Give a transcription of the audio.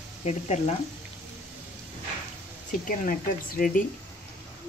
எடுத்துடலாம். Chicken nuggets ready.